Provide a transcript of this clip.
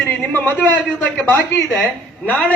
ನಿಮ್ಮ ಮದುವೆ ಆಗುವುದಕ್ಕೆ ಬಾಕಿ ಇದೆ ನಾಳೆ.